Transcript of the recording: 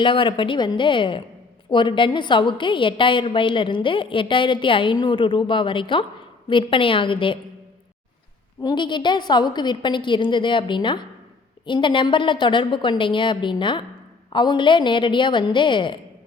நிலவரப்படி வந்து ஒரு டன்னு சவுக்கு 8000 ரூபாயிலிருந்து 8500 ரூபாய் வரைக்கும் விற்பனை ஆகுது. உங்ககிட்ட சவுக்கு விற்பனைக்கு இருந்தது அப்படின்னா இந்த நம்பரில் தொடர்பு கொண்டீங்க அப்படின்னா அவங்களே நேரடியாக வந்து.